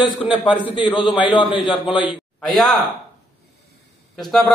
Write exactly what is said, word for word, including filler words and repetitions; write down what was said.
చేసుకునే పరిస్థితి ఈ రోజు మైలవరం నియోజకవర్గంలో. అయ్యా కృష్ణ.